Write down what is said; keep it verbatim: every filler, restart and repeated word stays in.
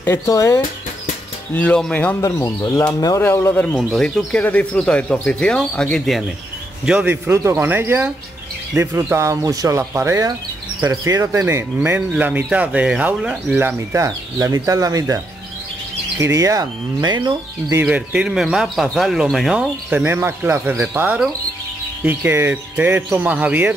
Esto es lo mejor del mundo, las mejores aulas del mundo. Si tú quieres disfrutar de tu afición, aquí tienes. Yo disfruto con ella, disfrutaba mucho las parejas. Prefiero tener la mitad de jaula, la mitad, la mitad, la mitad. Criar menos, divertirme más, pasarlo mejor, tener más clases de pájaro y que esté esto más abierto.